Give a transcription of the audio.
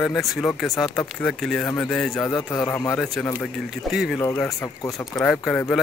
Next vlog के साथ, तब तक के लिए हमें दें इजाज़त और हमारे channel the Gilgiti vlogger सबको सब्सक्राइब करें, बेल।